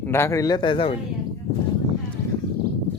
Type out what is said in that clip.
ઢાંકણી લેતા જાવ.